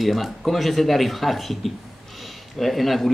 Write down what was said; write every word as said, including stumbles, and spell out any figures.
Dire, ma come ci siete arrivati? È una curiosità.